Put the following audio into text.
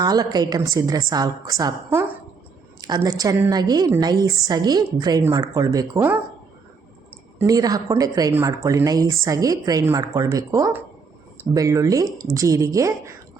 4 items ಇದ್ದರೆ ಸಾಕು ಸಾಕು. ಅದನ್ನ ಚೆನ್ನಾಗಿ ನೈಸಾಗಿ ಗ್ರೈಂಡ್ ಮಾಡ್ಕೊಳ್ಬೇಕು. ನೀರು ಹಾಕ್ಕೊಂಡೆ ಗ್ರೈಂಡ್ ಮಾಡ್ಕೊಳ್ಳಿ, ನೈಸಾಗಿ ಗ್ರೈಂಡ್ ಮಾಡ್ಕೊಳ್ಬೇಕು. ಬೆಳ್ಳುಳ್ಳಿ, ಜೀರಿಗೆ.